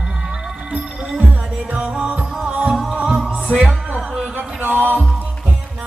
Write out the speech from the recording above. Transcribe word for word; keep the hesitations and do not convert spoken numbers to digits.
เมื่อได้ดอกหอม เสียงปรบมือครับพี่น้อง แก้ม